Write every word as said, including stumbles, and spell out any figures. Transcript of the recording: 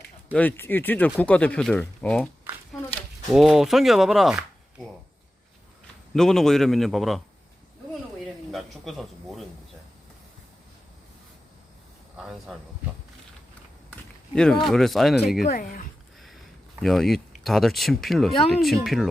야, 이, 이 진짜 국가대표들. 어? 오, 성규야 봐봐라. 우와. 누구누구 이름 있니 봐봐라. 누구누구 이름 있나? 나 축구 선수 모르는데 잘. 아는 사람이 없다. 이름 원래 사인은 제 이게 거예요. 야, 이 다들 친필로 썼대. 영빈. 친필로.